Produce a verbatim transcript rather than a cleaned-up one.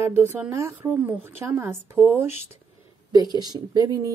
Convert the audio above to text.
دو تا نخ رو محکم از پشت بکشین. ببینید.